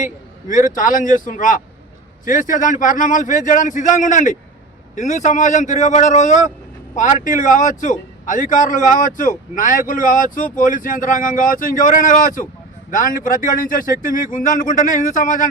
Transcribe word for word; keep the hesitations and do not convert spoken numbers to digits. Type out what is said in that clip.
మీరు ఛాలెంజ్ చేస్తుండ్రా? చేస్తే దాని పరిణామాలు ఫేస్ చేయడానికి సిద్ధంగా ఉండండి. హిందూ సమాజం తిరగబడే రోజు పార్టీలు కావచ్చు, అధికారులు కావచ్చు, నాయకులు కావచ్చు, పోలీసు యంత్రాంగం కావచ్చు, ఇంకెవరైనా కావచ్చు, దాన్ని ప్రతిఘటించే శక్తి మీకు ఉందనుకుంటేనే హిందూ సమాజాన్ని.